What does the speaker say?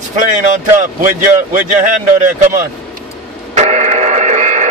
Plane on top with your handle there. Come on.